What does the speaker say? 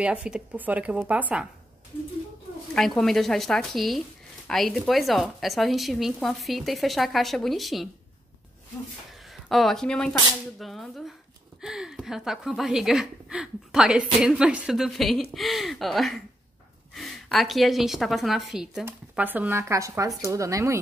A fita aqui por fora que eu vou passar. A encomenda já está aqui. Aí depois, ó, é só a gente vir com a fita e fechar a caixa bonitinho. Ó, aqui minha mãe tá me ajudando. Ela tá com a barriga aparecendo, mas tudo bem. Ó. Aqui a gente tá passando a fita. Passamos na caixa quase toda, né, mãe?